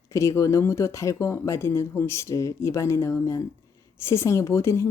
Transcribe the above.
그리고 너무도 달고 맛있는 홍시를 입안에 넣으면 세상의 모든